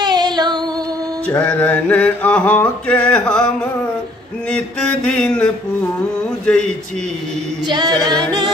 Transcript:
एलहुँ। चरण अहाँके हम नित दिन पूजै छी। चरण।